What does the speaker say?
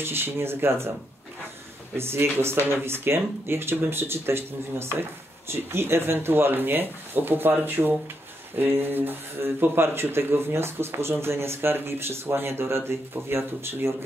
Się nie zgadzam z jego stanowiskiem. Ja chciałbym przeczytać ten wniosek, czy i ewentualnie o poparciu tego wniosku, sporządzenia skargi i przesłania do Rady Powiatu, czyli